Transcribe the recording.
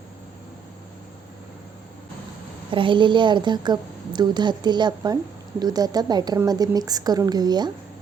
राहिलेले अर्धा कप दुधातील आपण दूध आता बॅटरमध्ये मिक्स करून घेऊया.